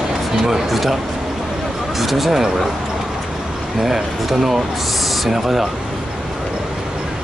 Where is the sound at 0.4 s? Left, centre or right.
Centre.